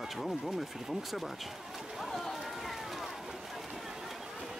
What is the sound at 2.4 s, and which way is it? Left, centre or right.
Run, centre.